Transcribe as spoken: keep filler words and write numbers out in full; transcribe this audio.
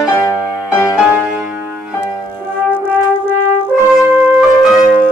(no speech)